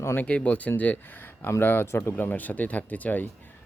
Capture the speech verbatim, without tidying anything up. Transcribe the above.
অনেকেই বলছেন যে আমরা চট্টগ্রামের সাথেই থাকতে চাই।